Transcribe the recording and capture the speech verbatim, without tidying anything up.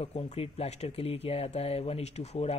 Concrete plaster के लिए किया जाता है। One is to four.